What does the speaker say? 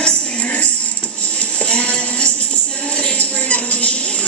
Singers, and this is the 7th and 8th grade audition.